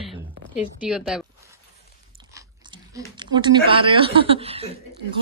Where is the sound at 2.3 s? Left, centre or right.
Centre.